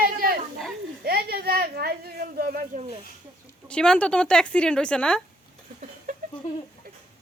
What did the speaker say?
এই যে দেখ, খাইছে কিন্তু আমার সামনে। সীমান্ত, তোমার তো অ্যাক্সিডেন্ট হয়েছে না?